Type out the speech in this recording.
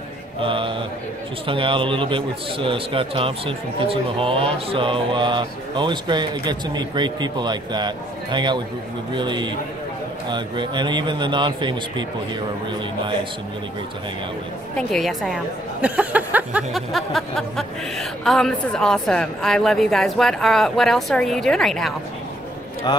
Just hung out a little bit with Scott Thompson from Kids in the Hall. So always great. I get to meet great people like that. Hang out with really great, and even the non-famous people here are really nice and really great to hang out with. Thank you. Yes, I am. This is awesome. I love you guys. What else are you doing right now?